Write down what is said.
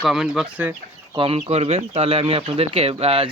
Comment বক্সে comment করবেন, তাহলে আমি আপনাদেরকে।